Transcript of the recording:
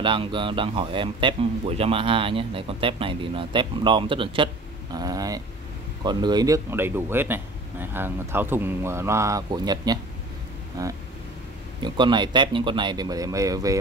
Đang hỏi em tép của Yamaha nhé. Đấy, con tép này thì là tép đom rất là chất. Đấy. Còn lưới nước đầy đủ hết này. Đấy, hàng tháo thùng loa của Nhật nhé. Đấy. Những con này tép, những con này thì để về.